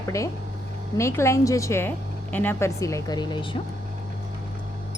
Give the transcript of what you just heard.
આપણે નેક લાઇન જે છે એના પર સિલાઈ કરી લઈશું.